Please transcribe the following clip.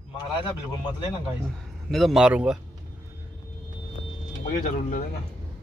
महाराजा बिल्कुल मत लेना गाइस, नहीं तो मारूंगा। मुझे जरूर ले लेना।